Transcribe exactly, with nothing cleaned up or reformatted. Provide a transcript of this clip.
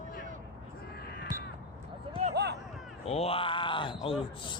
와, 어우.